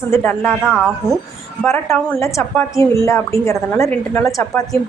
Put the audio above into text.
வந்து டல்லாக தான் ஆகும். பரோட்டாவும் இல்லை, சப்பாத்தியும் இல்லை அப்படிங்கிறதுனால 2 நாளாக சப்பாத்தியும்.